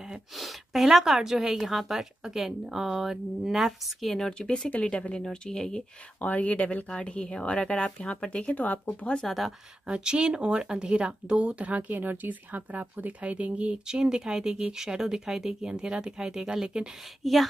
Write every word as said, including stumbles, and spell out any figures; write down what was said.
है। पहला कार्ड जो है यहाँ पर अगेन नेफ्स की energy, basically devil energy है ये, और ये डेविल कार्ड ही है। और अगर आप यहाँ पर देखें तो आपको बहुत ज़्यादा चेन और अंधेरा दो तरह की एनर्जीज यहाँ पर आपको दिखाई देंगी। एक चेन दिखाई देगी, एक शेडो दिखाई देगी, अंधेरा दिखाई देगा। लेकिन यहाँ।